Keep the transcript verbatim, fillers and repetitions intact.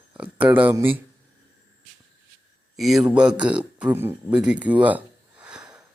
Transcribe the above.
Academy ഈർബാക്ക് പിൻവലിക്കുക.